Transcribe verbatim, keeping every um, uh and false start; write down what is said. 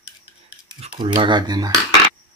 उसको लगा देना।